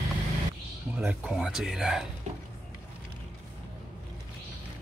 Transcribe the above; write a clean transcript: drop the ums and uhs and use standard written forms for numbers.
我来看一下啦。